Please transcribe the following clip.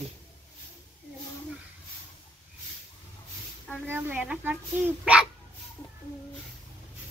Warna merah pasti black.